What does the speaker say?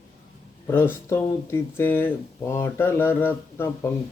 பிரஸ்தௌதி தே பாடலரத்ன.